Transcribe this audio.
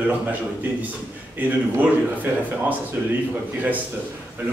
Leur majorité d'ici. Et de nouveau, j'ai fait référence à ce livre qui reste le